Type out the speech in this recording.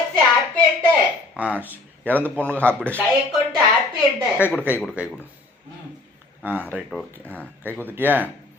Happy day. இறந்து போனவங்களுக்கு happy day. கை கொண்டு ஹாப்பி டே. கை கொடு, கை கொடு, கை கொடு. Right, okay. கை கொடுத்துட்டியா?